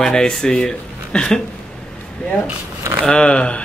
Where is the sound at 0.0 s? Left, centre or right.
Centre.